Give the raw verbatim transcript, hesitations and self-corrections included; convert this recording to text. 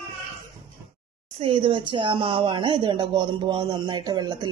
Mix ചെയ്ത് വെച്ച ആ മാവാണ് ഇത് കണ്ടോ, ഗോതമ്പ് മാവ് നന്നായിട്ട് വെള്ളത്തിൽ.